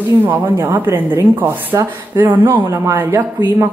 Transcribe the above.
Di nuovo andiamo a prendere in costa, però non la maglia qui, ma